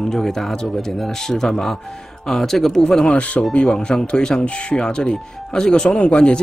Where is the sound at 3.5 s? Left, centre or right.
Left.